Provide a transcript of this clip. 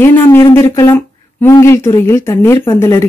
நாம் இருந்திருக்கலாம். மூங்கில் துறையில் தண்ணீர் பந்தல்.